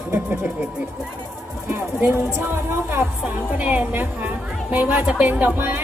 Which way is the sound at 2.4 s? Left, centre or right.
Right.